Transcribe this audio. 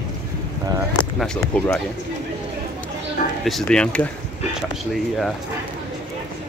Nice little pub right here. This is the Anchor, which actually